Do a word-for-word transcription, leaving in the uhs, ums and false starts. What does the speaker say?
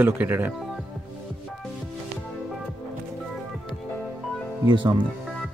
Located है, ये सामने।